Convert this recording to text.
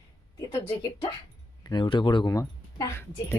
তুই তোর জ্যাকেটটা। উঠে পড়ে ঘুমা। না, জ্যাকেট।